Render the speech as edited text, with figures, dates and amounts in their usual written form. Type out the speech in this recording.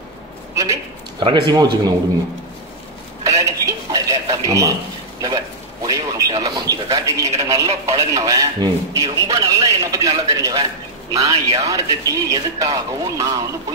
தம்பி? ரகசியமாக வச்சுக்கணும், விடுங்க. தம்பி, ஆமா. இந்த பாரு, ஒரே ஒரு நிமிஷம் நல்லா புரிஞ்சுக்க கார்த்தி. நீ என்கிட்ட நல்லா பழகுனவன், நீ ரொம்ப நல்லா என்னை பத்தி நல்லா தெரிஞ்சவன். நான் யாருக்கிட்டையும் எதுக்காகவும் நான் வந்து.